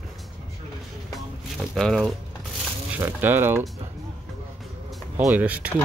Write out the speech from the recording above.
Check that out. Check that out. Holy, there's two.